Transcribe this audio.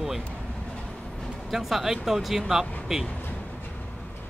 អញ្ចឹងសល់ x តូចជាង12។